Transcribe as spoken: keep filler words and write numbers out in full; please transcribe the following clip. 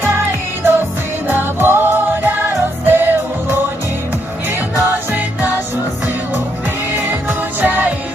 І до сина воля росте у лоні і множить нашу силу квітуча. І